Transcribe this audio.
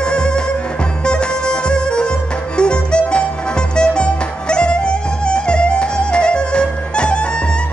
(no speech)